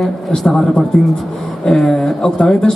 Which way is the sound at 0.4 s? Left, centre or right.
Centre.